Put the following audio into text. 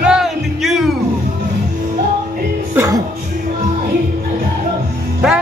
Blinding you.